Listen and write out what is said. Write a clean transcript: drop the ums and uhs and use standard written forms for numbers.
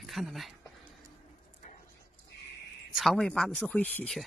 看到没？长尾巴的是灰喜鹊。